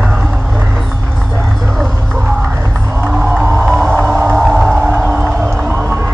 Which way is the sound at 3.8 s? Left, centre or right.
Right.